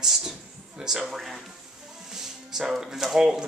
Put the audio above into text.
This overhang. So the